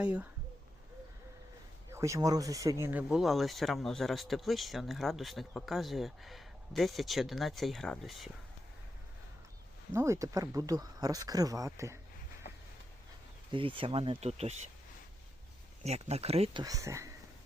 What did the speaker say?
Хоч морозу сьогодні не було, але все одно зараз в тепличці, вони градусник показує 10 чи 11 градусів. Ну і тепер буду розкривати. Дивіться, в мене тут ось як накрито все.